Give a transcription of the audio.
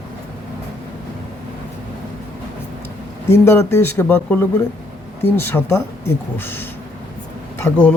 3 দ্বারা 23কে ভাগ করলে পরে 3 7 21, থাকে হলো।